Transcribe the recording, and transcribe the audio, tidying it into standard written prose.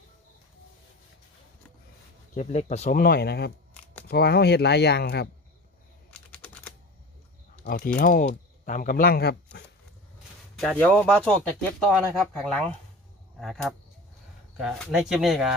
เก็บเล็กผสมหน่อยนะครับ เพราะว่าเขาเฮ็ดหลายอย่างครับ เอาที่เขาตามกำลังครับ ก็เดี๋ยวบ่าวโชคจะเก็บต่อนะครับข้างหลัง ครับ ก็ในคลิปนี้ก็